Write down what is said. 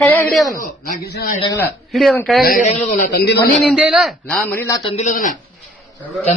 ಕೈಯಾಗ ಹಿಡಿಯೋದನ್ನ. ನಾ ಗಿಲ್ಸ ನಾ ಹಿಡಂಗಿಲ್ಲ. ಹಿಡಿಯೋದನ್ನ ಕೈಯಾಗ. ನಾ ಹಿಡಂಗಿಲ್ಲ, ನಾ ತಂದಿಲ್ಲ. ಮನಿ ನಿಂದೇ ಇಲ್ಲ. ನಾ ಮನಿ ನಾ ತಂದಿಲ್ಲ ಅದನ್ನ.